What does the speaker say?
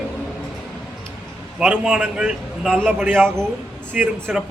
வருமானங்கள் நல்லபடியாகவும் சீரும் சிறப்பு.